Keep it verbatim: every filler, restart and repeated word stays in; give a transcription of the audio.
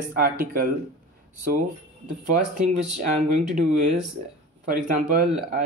Article. So the first thing which I'm going to do is, for example, I